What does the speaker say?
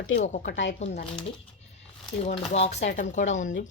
ఒక్కొక్క టైప్ ఉందండి. ఇదిగోండి, బాక్స్ ఐటమ్ కూడా ఉంది.